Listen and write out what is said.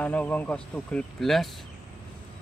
Ana wong kok setugel blas.